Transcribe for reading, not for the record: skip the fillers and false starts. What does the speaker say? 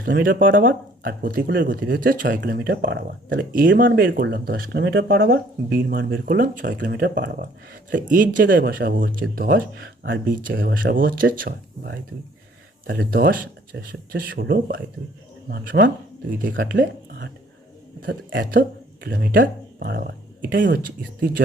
Kilometre per hour আর প্রতিকূলের গতিবেগ হচ্ছে 6 kilometre per hour. তাহলে এর মান বের করলাম 10 kilometre per hour, বির মান বের করলাম 6 kilometre per hour. তাহলে এর জায়গায় বসাবো হচ্ছে 10 আর বির জায়গায় বসাবো হচ্ছে 6 বাই 2। তাহলে 10 আচ্ছা হচ্ছে 16 বাই 2 সমান সমান 2 দিয়ে কাটলে 8, অর্থাৎ এত kilometre per hour. এটাই হচ্ছে স্থির।